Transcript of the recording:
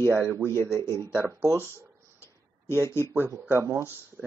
Al widget de editar post y aquí pues buscamos.